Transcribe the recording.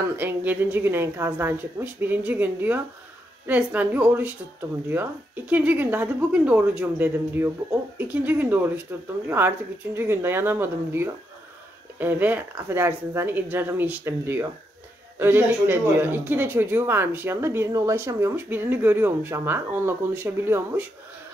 7. gün enkazdan çıkmış. Birinci gün diyor resmen diyor oruç tuttum diyor. İkinci günde hadi bugün de orucum dedim diyor. O ikinci günde oruç tuttum diyor. Artık üçüncü gün dayanamadım diyor. Ve affedersiniz hani idrarımı içtim diyor. Öylelikle diyor. İki de çocuğu varmış yanında. Birine ulaşamıyormuş. Birini görüyormuş ama. Onunla konuşabiliyormuş.